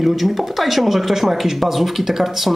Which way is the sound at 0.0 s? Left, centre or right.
Centre.